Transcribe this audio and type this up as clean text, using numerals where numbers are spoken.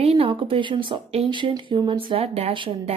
Main occupations of ancient humans were dash and dash.